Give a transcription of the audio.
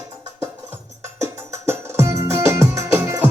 (no speech)